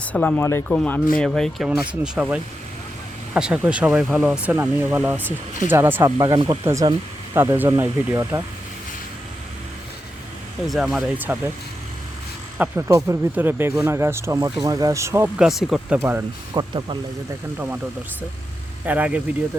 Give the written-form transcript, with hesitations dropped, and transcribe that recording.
আসসালামু আলাইকুম, আমি মেয়ে ভাই, কেমন আছেন সবাই? আশা করি সবাই ভালো আছেন, আমিও ভালো আছি। যারা ছাদ বাগান করতে চান তাদের জন্য এই ভিডিওটা। এই যে আমার এই ছাদে আপনি টবের ভিতরে বেগুনা গাছ, টমেটো গাছ, সব গাছই করতে পারেন। করতে পারলে যে দেখেন টমেটো ধরছে। এর আগে ভিডিওতে।